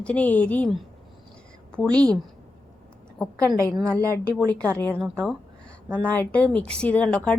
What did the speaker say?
എരിയും പുളിയും ഒക്കെ ഉണ്ടായിരുന്നു. നല്ല അടിപൊളി കറിയായിരുന്നു കേട്ടോ. നന്നായിട്ട് മിക്സ് ചെയ്ത് കണ്ടോ.